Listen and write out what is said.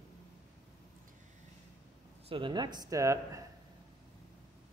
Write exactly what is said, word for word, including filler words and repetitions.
So the next step